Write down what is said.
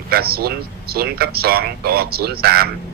กับ0 0กับ2ก็ออก03